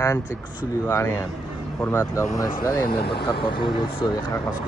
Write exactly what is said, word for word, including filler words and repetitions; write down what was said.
Ancha kuchli variant. Hurmatli obunachilar, endi bir qator to'rt qanaqasi.